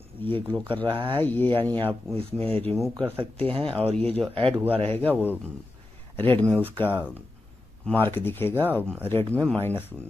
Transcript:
ये ग्लो कर रहा है, ये यानी आप इसमें रिमूव कर सकते हैं। और ये जो ऐड हुआ रहेगा वो रेड में उसका मार्क दिखेगा और रेड में माइनस।